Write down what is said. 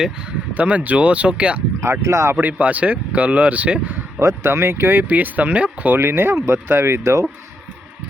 તમે જુઓ છો કે આટલા આપણી પાસે કલર છે. હવે તમે કયો એ પીસ તમને ખોલીને બતાવી દઉં.